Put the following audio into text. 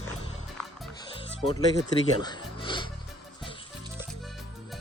സ്പോട്ടിലേക്ക് എത്തിയിരിക്കുകയാണ്.